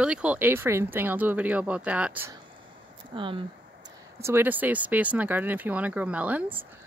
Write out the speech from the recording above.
Really cool A-frame thing. I'll do a video about that. It's a way to save space in the garden if you want to grow melons.